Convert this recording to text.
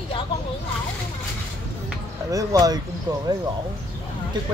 Vợ con ngưỡng ổ. Biết rồi, Trung Cường lấy gỗ. Chứ.